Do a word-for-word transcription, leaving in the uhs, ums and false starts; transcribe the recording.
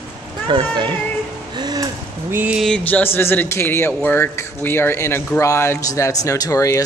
Perfect. We just visited Katie at work. We are in a garage that's notorious.